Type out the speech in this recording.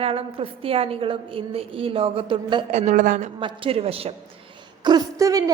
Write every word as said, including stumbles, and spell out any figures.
ധാരാളം ക്രിസ്ത്യാനികളും ഇന്ന് ഈ ലോകത്തുണ്ട് എന്നുള്ളതാണ് മറ്റൊരു വശം. ക്രിസ്തുവിന്റെ.